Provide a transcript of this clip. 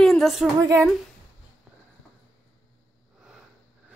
In this room again.